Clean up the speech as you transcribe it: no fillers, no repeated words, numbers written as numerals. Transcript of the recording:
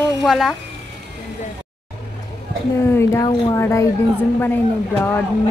उवाला नै दा औवा रायदोंजों बानायनाय बिराद।